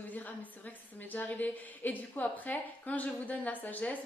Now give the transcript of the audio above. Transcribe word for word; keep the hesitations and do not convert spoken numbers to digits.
Vous dire ah mais c'est vrai que ça, ça m'est déjà arrivé, et du coup après quand je vous donne la sagesse,